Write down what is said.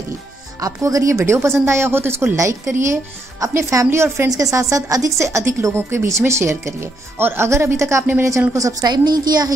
आपको अगर ये वीडियो पसंद आया हो तो इसको लाइक करिए, अपने फैमिली और फ्रेंड्स के साथ साथ अधिक से अधिक लोगों के बीच में शेयर करिए। और अगर अभी तक आपने मेरे चैनल को सब्सक्राइब नहीं किया है।